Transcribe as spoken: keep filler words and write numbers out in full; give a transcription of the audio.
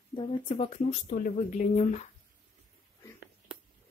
Давайте в окно, что ли, выглянем.